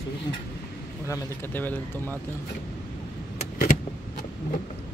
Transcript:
Ahora me decate verde el tomate.